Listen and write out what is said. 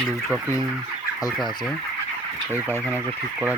Loose talking হালকা আছে, তো এই পায়খানাকে ঠিক করার।